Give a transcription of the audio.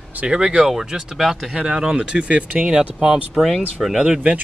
So here we go. We're just about to head out on the 215 out to Palm Springs for another adventure.